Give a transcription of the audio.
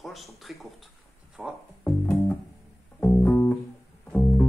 Croches sont très courtes. Ça fera.